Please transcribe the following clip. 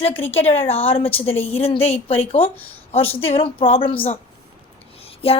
Cricket விளையாட ஆரம்பித்ததுல இருந்து இப்போ வரைக்கும் அவர் சுற்றி வெறும் ப்ராப்ளம்ஸ் தான். ஏன்னா.